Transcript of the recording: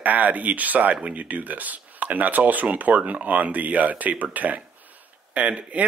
Add each side when you do this. And that's also important on the tapered tang. And in